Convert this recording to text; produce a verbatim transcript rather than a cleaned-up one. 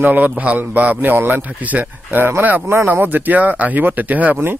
লগত ভাল বা আপুনি অনলাইন থাকিছে, মানে আপোনাৰ নামত যেতিয়া আহিব তেতিয়াহে আপুনি।